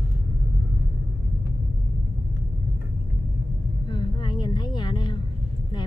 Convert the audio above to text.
Ừ, các bạn nhìn thấy nhà đây không? Đẹp.